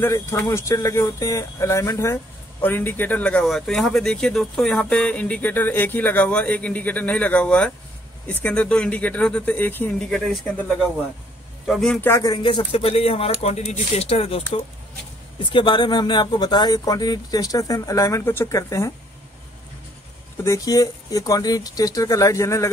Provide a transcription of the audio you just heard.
अंदर थर्मोस्टेट लगे होते हैं, अलाइनमेंट है और इंडिकेटर लगा हुआ है। तो यहाँ पे देखिए दोस्तों, यहाँ पे इंडिकेटर एक ही लगा हुआ है, एक इंडिकेटर नहीं लगा हुआ है। इसके अंदर दो इंडिकेटर होते तो एक ही इंडिकेटर इसके अंदर लगा हुआ है। तो अभी हम क्या करेंगे, सबसे पहले ये हमारा क्वांटिटी टेस्टर है दोस्तों, इसके बारे में हमने आपको बताया। ये क्वांटिटी टेस्टर से हम अलाइनमेंट को चेक करते हैं। तो देखिए ये क्वांटिटी टेस्टर का लाइट जलने लगा।